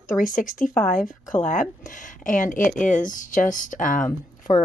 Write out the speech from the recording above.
365 collab, and it is just for